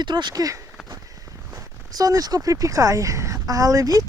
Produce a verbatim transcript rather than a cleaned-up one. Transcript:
Трошки сонечко припікає, але вітер.